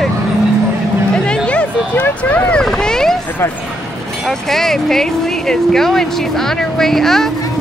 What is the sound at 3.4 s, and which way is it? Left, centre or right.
Speech, left.